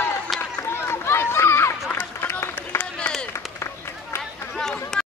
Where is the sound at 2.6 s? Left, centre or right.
Left.